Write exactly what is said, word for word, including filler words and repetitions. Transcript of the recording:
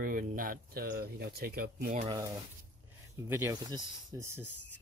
And not uh, you know, take up more uh, video, because this this is.